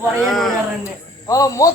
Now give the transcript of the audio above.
ஓ.